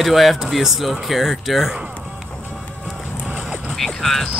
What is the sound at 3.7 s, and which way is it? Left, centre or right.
Music, centre.